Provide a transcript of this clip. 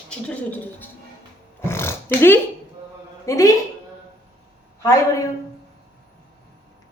ചിച്ചുടി ചിച്ചുടി. നിധി, നിധി, hi പറയൂ.